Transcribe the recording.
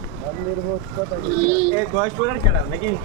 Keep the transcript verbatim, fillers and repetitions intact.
এই গয়েশপুরের কেডার নাকি?